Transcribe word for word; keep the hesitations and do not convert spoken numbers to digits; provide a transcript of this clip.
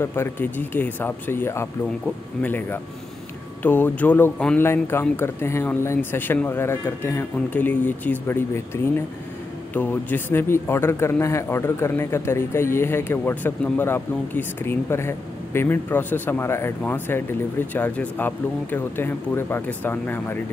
पर केजी के हिसाब से ये आप लोगों को मिलेगा। तो जो लोग ऑनलाइन काम करते हैं, ऑनलाइन सेशन वगैरह करते हैं, उनके लिए ये चीज़ बड़ी बेहतरीन है। तो जिसने भी ऑर्डर करना है, ऑर्डर करने का तरीका ये है कि व्हाट्सएप नंबर आप लोगों की स्क्रीन पर है। पेमेंट प्रोसेस हमारा एडवांस है, डिलीवरी चार्जेस आप लोगों के होते हैं। पूरे पाकिस्तान में हमारी।